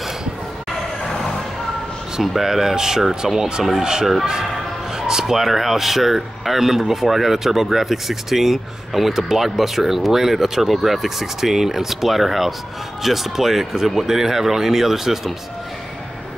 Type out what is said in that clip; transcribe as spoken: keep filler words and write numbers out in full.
Some badass shirts. I want some of these shirts. Splatterhouse shirt. I remember before I got a TurboGrafx sixteen, I went to Blockbuster and rented a TurboGrafx sixteen and Splatterhouse just to play it because they didn't have it on any other systems.